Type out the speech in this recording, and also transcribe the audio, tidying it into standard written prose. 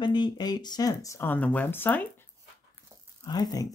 $78 on the website. I think